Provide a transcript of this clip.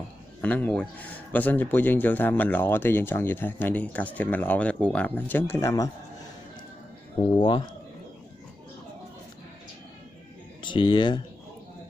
អាហ្នឹងមួយ។ បើសិនជាពួកយើងយល់ថាមិនល្អទេ យើងចង់និយាយថាថ្ងៃនេះអាកាសធាតុមិនល្អទេ អ៊ូអាប់ណា អញ្ចឹងគឺដាក់មក 我ជា